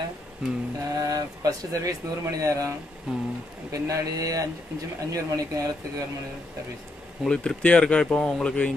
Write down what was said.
First service 100 மணி நேரம், பின்னாடி 500 மணிக்கு நேரத்துக்கு 1 மணி சர்வீஸ். உங்களுக்கு திருப்தியாக இருக்கா இப்போ உங்களுக்கு?